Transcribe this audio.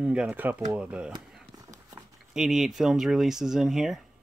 Got a couple of 88 Films releases in here.